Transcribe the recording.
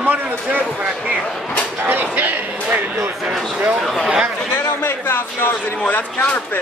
Money on the table, but I can't. Way to do it, Bill. They don't make $1,000 anymore. That's counterfeit.